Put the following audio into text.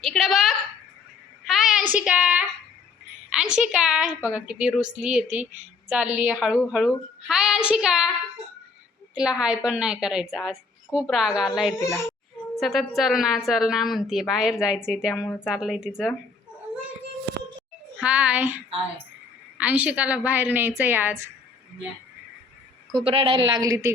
इकडे बघ. हाय अंशिका, अंशिका. हे बघा किती रुसली आहे ती, चालली आहे हळूहळू. हाय अंशिका. तिला हाय पण नाही करायचं आज, खूप राग आलाय तिला. सतत चल ना चल ना म्हणतीये, बाहेर जायचंय त्यामुळं चाललंय तिचं. हाय अंशिकाला बाहेर न्यायचंय आज, खूप रडायला लागली ती.